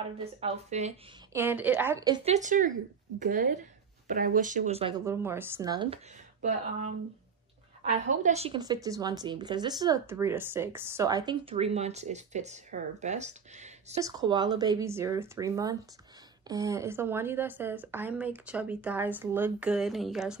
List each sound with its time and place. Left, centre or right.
0.4 s speech: right
1.3 s speech: centre
8.0 s speech: right; by 20.3 s centre